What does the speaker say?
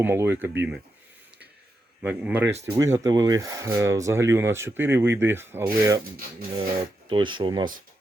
Малої кабіни. Нарешті виготовили. Взагалі у нас 4 види, але той, що у нас